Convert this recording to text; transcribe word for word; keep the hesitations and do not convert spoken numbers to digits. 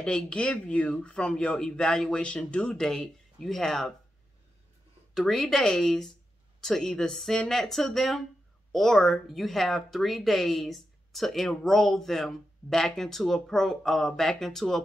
They give you from your evaluation due date, you have three days to either send that to them, or you have three days to enroll them back into a pro, uh, back into a